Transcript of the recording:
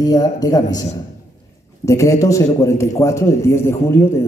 De Gámeza. Decreto 044 del 10 de julio de